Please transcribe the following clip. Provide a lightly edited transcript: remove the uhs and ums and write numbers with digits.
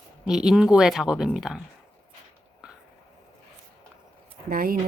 이 인고의 작업입니다. 나이는.